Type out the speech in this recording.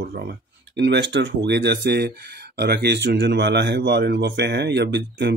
रहा हूँ मैं। इन्वेस्टर हो गए जैसे राकेश झुनझुनवाला है, वॉरेन बफे हैं, या।